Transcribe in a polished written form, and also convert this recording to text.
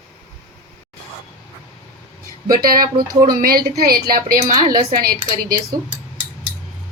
Butter આપણું થોડું melt થાય એટલે આપણે એમાં લસણ એડ કરી દઈશું.